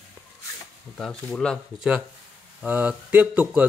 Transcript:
48 số 45, được chưa? Tiếp tục.